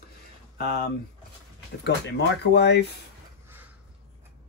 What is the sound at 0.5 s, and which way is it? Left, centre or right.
Speech, left.